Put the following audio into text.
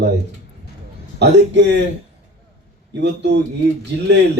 ಆಯಿತು. ಅದಕ್ಕೆ ಇವತ್ತು ಈ ಜಿಲ್ಲೆಯಲ್ಲಿ.